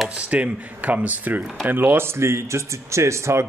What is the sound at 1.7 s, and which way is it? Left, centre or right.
Speech, right.